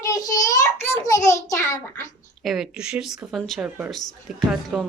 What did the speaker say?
Düşeyim kapıyı çarpar. Evet, düşeriz, kafanı çarparız. Dikkatli ol.